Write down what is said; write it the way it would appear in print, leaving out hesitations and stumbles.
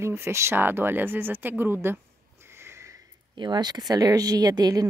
Olhinho fechado, olha, às vezes até gruda. Eu acho que essa alergia dele.